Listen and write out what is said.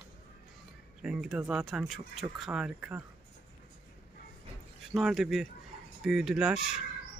Rengi de zaten çok çok harika. Şunlar da bir büyüdüler.